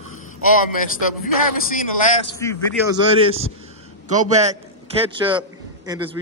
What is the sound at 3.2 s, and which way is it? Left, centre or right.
A man's voice, centre.